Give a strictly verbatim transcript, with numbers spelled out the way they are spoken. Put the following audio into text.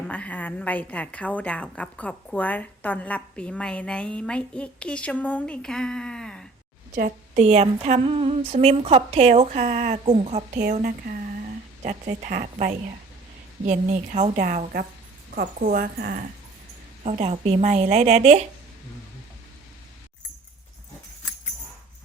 อาหารไว้ถ้าเข้าดาวกับครอบครัวตอนรับปีใหม่ในไม่อีกกี่ชั่วโมงนี่ค่ะ จะเตรียมทำ shrimp cocktail ค่ะ กุ้งค็อกเทลนะคะ จัดใส่ถาดไว้ค่ะ เย็นนี้เข้าดาวกับครอบครัวค่ะ เข้าดาวปีใหม่ไร Daddy?